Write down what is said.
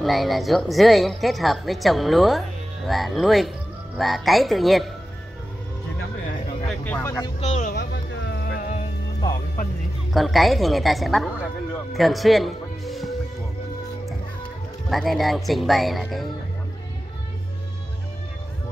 Này là ruộng rươi kết hợp với trồng lúa và nuôi và cấy tự nhiên. Cái phân hữu cơ là bác bỏ cái phân gì? Còn cấy thì người ta sẽ bắt thường xuyên. Bác ấy đang trình bày là cái.